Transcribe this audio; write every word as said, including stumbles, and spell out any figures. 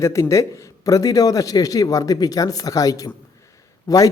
ശരീരത്തിൻ്റെ പ്രതിരോധശേഷി വർദ്ധിപ്പിക്കാൻ സഹായിക്കും.